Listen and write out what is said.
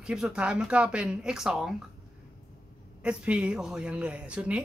คลิปสุดท้ายมันก็เป็น X2 SP โอ้โหยังเหนื่อยอะชุดนี้